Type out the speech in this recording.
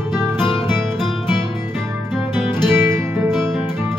(no speech)